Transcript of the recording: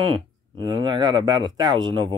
I got about 1,000 of them.